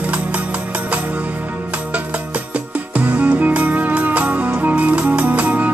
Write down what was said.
(no speech)